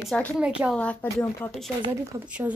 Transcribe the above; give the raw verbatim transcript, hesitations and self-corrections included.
So I can make y'all laugh by doing puppet shows. I do puppet shows.